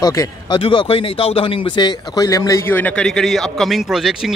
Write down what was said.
ꯑꯣꯀꯦ, ꯑꯗꯨꯒ ꯑꯩꯈꯣꯏꯅ ꯏꯇꯥꯎꯗ ꯍꯪꯅꯤꯡꯕꯁꯦ, ꯑꯩꯈꯣꯏ ꯂꯦꯝꯂꯩꯒꯤ ꯑꯣꯏꯅ ꯀꯔꯤ ꯀꯔꯤ ꯑꯞꯀꯃꯤꯡ ꯄ꯭ꯔꯣꯖꯦꯛꯁꯤꯡ?